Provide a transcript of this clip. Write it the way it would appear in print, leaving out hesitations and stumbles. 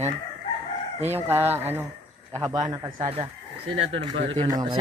Yan. Yan yung kahabaan ng kalsada. Sino ito ng Dito yung mga.